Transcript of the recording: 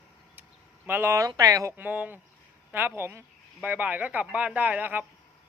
มารอตั้งแต่6 โมง นะครับผมบ่ายๆก็กลับบ้านได้แล้วครับ